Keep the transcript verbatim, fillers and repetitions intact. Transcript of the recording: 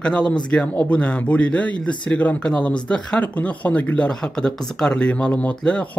Kanalimizga ham obuna bo'linglar. Ildiz Telegram kanalimizda har kuni xona gullari haqida qiziqarli ma'lumotlar.